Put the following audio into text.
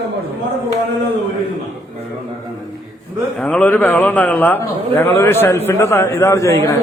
ഞങ്ങളൊരു ബഹളം ഉണ്ടാക്കണ്ട. ഞങ്ങളൊരു ഷെൽഫിന്റെ ഇതാണ് ചോദിക്കണേ.